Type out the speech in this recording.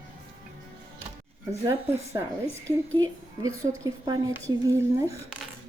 Записали, скільки відсотків пам'яті вільних.